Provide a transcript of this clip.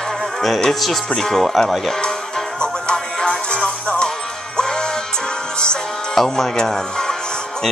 It's just pretty cool. I like it. Oh my god.